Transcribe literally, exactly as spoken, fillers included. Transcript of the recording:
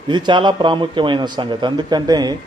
ఇది చాలా ప్రాముఖ్యమైన సంగతి. అందుకంటే.